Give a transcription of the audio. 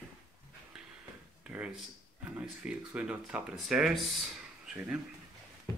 There's a nice Velux window at the top of the stairs. Show you now.